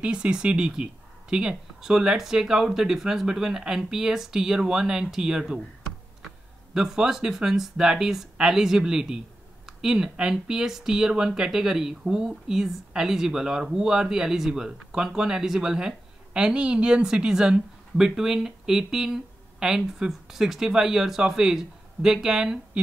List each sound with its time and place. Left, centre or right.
0.0 s speech: centre
6.7 s speech: centre